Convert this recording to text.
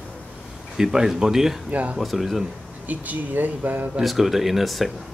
He bite his body? Yeah. What's the reason? Itchy, then he bite, bite. This could be the anal sac.